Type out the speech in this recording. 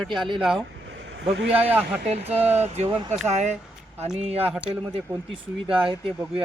आलेलो आहो. बघूया या हॉटेलचं जेवण कसं आहे आणि या हॉटेलमध्ये कोणती सुविधा आहे ते बघूया.